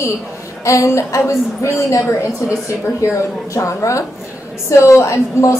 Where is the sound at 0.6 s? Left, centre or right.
Left.